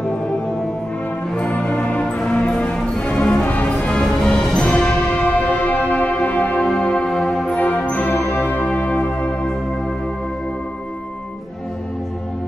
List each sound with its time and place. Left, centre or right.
1.3 s music: centre
6.6 s music: centre
7.4 s music: left